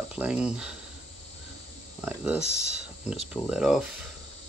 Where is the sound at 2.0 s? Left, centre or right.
Centre.